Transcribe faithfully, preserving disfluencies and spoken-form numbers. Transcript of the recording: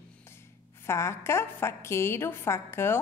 Faca, faqueiro, facão.